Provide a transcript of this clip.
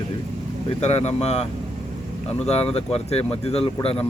ಈ ಥರ ನಮ್ಮ ಅನುದಾನದ ಕೊರತೆ ಮಧ್ಯದಲ್ಲೂ ಕೂಡ ನಮ್ಮ.